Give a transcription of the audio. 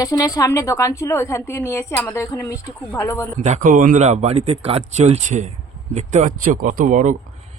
স্টেশনের সামনে দোকান ছিল, ওইখান থেকে নিয়ে এসে। আমাদের ওখানে মিষ্টি খুব ভালো বন্ধ। দেখো বন্ধুরা, বাড়িতে কাজ চলছে, দেখতে পাচ্ছ কত বড়।